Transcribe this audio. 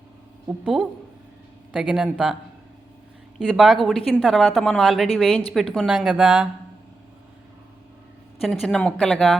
ఉప్పు తగినంత. ఇది బాగా ఉడికిన తర్వాత మనం ఆల్రెడీ వేయించి పెట్టుకున్నాం కదా చిన్న చిన్న ముక్కలుగా.